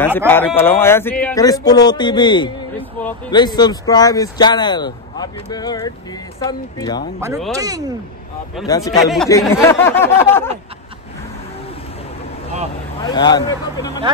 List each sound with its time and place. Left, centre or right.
0.3 s speech: centre
7.2 s speech: centre
8.6 s speech: centre
9.0 s speech: centre
13.0 s speech: centre